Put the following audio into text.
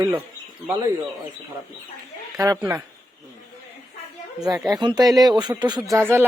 হইলো? ভালোই হয়েছে, খারাপ না। খারাপ না। যাক, এখন তাইলে ওষুধ টষুধ যা যা।